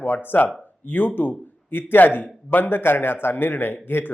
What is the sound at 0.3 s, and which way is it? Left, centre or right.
A man's voice, left.